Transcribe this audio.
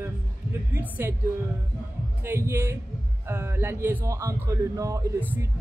Le but, c'est de créer la liaison entre le nord et le sud.